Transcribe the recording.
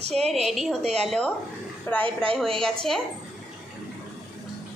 সে ready হতে গেল, প্রায় প্রায় হয়ে গেছে।